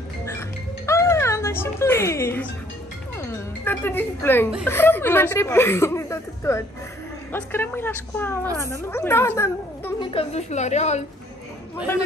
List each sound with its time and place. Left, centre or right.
0.2 s music: centre
3.2 s speech: centre
10.1 s a woman's voice: left